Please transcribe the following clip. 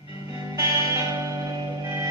(no speech)